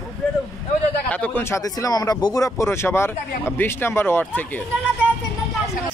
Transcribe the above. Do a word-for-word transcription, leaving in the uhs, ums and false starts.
এতক্ষণ সাথে ছিলাম আমরা বগুড়া পৌরসভার বিশ নম্বর ওয়ার্ড থেকে।